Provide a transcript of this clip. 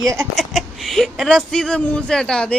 है। रस्सी तो मुंह से हटा दे।